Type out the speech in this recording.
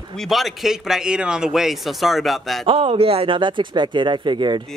We bought a cake, but I ate it on the way, so sorry about that. Oh, yeah, no, that's expected, I figured.